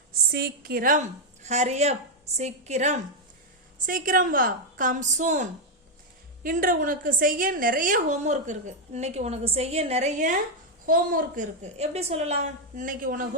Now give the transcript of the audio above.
சீக்கிரம். Hurry up. சீக்கிரம். சீக்கிரம் வா. Come soon. இன்று உனக்கு செய்ய நிறைய ஹோம்ஒர்க் இருக்குது. இன்னைக்கு உனக்கு செய்ய நிறைய ஹோம்ஒர்க் இருக்குது. எப்படி சொல்லலாம்? இன்னைக்கு உனக்கு